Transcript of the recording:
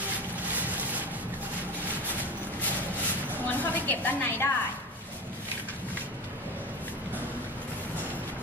ม้วนเข้าไปเก็บด้านในได้